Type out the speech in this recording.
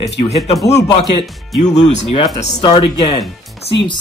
If you hit the blue bucket, you lose and you have to start again. Seems